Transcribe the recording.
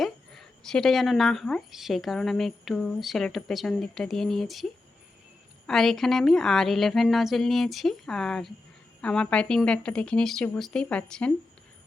সেটা যেন না হয় সেই কারণে আমি একটু সেলোটেপ পেছন দিকটা দিয়ে নিয়েছি। আর এখানে আমি R11 nozzle নিয়েছি। আর আমার পাইপিং ব্যাগটা দেখে নিশ্চয়ই বুঝতেই পারছেন।